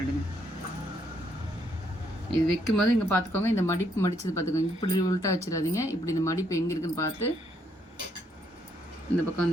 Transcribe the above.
இது வைக்கும்போது இங்கே பார்த்துக்கோங்க, இந்த மடிப்பு மடிச்சது பார்த்துக்கோங்க. இப்படி உல்ட்டா வச்சிடாதீங்க. இப்படி இந்த மடிப்பு எங்கே இருக்குன்னு பார்த்து இந்த பக்கம்.